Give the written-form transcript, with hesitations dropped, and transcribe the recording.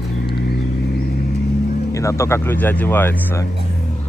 И на то, как люди одеваются.